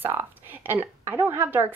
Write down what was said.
Soft. And I don't have dark